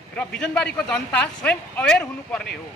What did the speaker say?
र बिजनबारीको जनता स्वयं अवेर हुनुपर्ने हो।